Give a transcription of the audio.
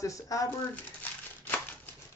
Aberg.